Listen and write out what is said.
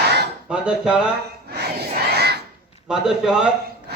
माझं शाळा, माझं शहर.